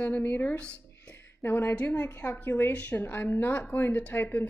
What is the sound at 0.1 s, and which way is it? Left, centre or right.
Speech, left.